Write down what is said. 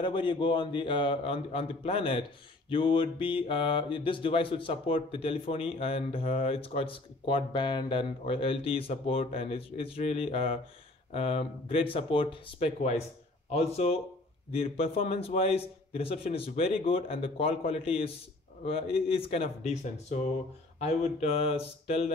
You go on the planet, you would be this device would support the telephony, and it's got quadband and LTE support, and it's really great support spec wise. Also, the performance wise, the reception is very good, and the call quality is kind of decent. So I would tell